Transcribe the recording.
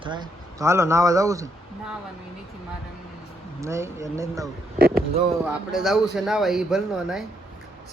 થાય તો હાલો, નાવા જવું છે? નાવાનું નથી મારે. નહીં, એ નહીં નાવું. જો આપણે જવું છે નાવા, એ ભલ નો નાય.